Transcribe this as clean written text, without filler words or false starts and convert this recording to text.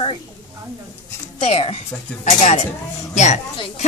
There. I got it. Yeah.